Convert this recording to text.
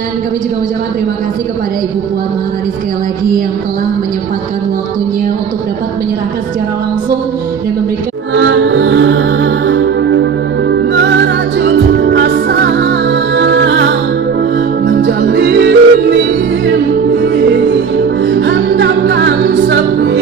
Dan kami juga mengucapkan terima kasih kepada Ibu Puan Maharani sekali lagi yang telah menyempatkan waktunya untuk dapat menyerahkan secara langsung dan memberikan Merajut asa, menjalin mimpi, hendakkan sepi.